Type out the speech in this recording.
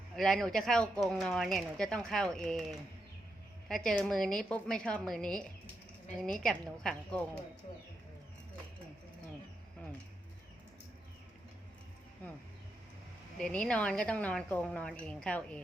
เวลาหนูจะเข้ากรงนอนเนี่ยหนูจะต้องเข้าเอง ถ้าเจอมือนี้ปุ๊บไม่ชอบมือนี้ มือนี้จับหนูขังกรง เดี๋ยวนี้นอนก็ต้องนอนกรงนอนเองเข้าเอง